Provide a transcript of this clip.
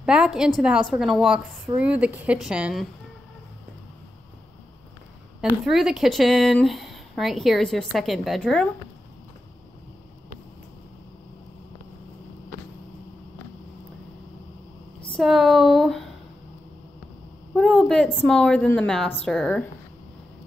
Back into the house, we're going to walk through the kitchen. And through the kitchen, right here is your second bedroom. So a little bit smaller than the master.